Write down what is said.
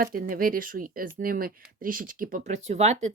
Не вирішу з ними трішечки попрацювати.